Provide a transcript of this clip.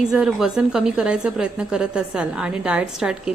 जर वजन कमी करायचा प्रयत्न करत असाल आणि डाएट स्टार्ट केली.